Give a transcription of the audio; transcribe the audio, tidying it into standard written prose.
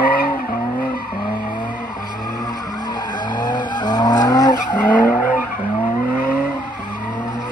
(no speech)